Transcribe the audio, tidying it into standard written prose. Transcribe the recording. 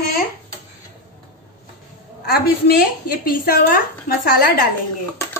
है। अब इसमें ये पीसा हुआ मसाला डालेंगे।